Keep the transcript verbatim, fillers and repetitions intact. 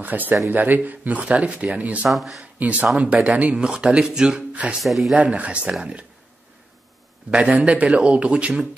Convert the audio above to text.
Xəstəlikləri müxtəlifdir. Yəni insan insanın bədəni müxtəlif cür xəstəliklərlə xəstələnir. Bədəndə belə olduğu kimi.